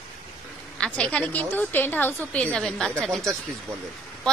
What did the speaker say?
আচ্ছা, এখানে কিন্তু টেন্ট হাউসও পেয়ে যাবেন বাচ্চাদের। 50 পিস বলে।